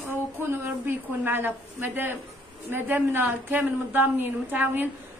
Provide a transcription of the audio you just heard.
وكون ربي يكون معنا مادامنا كامل متضامنين ومتعاونين.